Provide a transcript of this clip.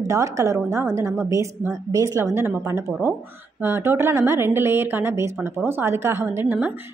Dark கலரும் தான் வந்து நம்ம பேஸில் வந்து நம்ம பண்ண போகிறோம். டோட்டலாக நம்ம 2 லேயருக்கான பேஸ் பண்ண போகிறோம். ஸோ அதுக்காக வந்து நம்ம